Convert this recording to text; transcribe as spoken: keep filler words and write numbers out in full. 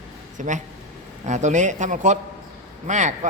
ใช่ไหม อ่าตรงนี้ถ้ามันคด มากก็